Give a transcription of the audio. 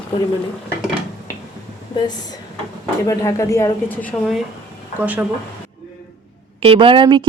পরিমাণে। ব্যাস, এবার ঢাকা দিয়ে আরও কিছু সময় কষাবো। এবার আমি।